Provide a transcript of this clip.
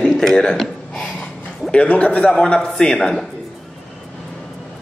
Inteira. Eu nunca fiz amor na piscina.